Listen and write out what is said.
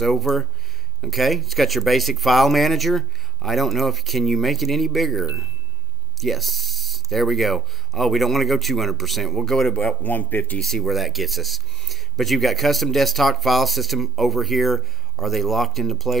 Over. Okay, it's got your basic file manager. I don't know if, can you make it any bigger? Yes, there we go. Oh, we don't want to go 200%. We'll go to about 150, see where that gets us. But you've got custom desktop file system over here. Are they locked into place?